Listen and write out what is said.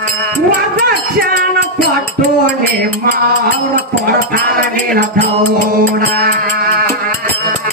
ವರದಕ್ಷಿಣ ಕೊಟ್ಟು ನಿಮ್ಮ ಅವ್ರ ಕೊಡ್ತಾರ ನಿನ್ನ ದೌಡ.